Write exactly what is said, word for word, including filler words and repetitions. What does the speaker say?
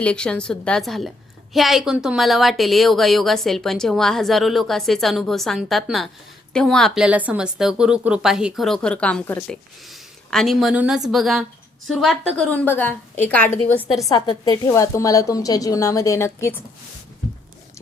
सिलेक्शनसुद्धा झालं. हे ऐकून तुम्हाला वाटेल योगायोग असेल, पण जेव्हा हजारो लोक असेच अनुभव सांगतात ना, तेव्हा आपल्याला समजतं गुरुकृपा ही खरोखर काम करते. आणि म्हणूनच बघा, सुरुवात तर करून बघा, एक आठ दिवस तर सातत्य ठेवा, तुम्हाला तुमच्या जीवनामध्ये नक्कीच.